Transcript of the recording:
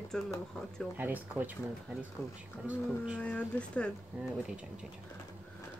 Don't know how to open. Care scotch, mă? Care scotch? Care scotch? I understand. Uite aici, aici, aici.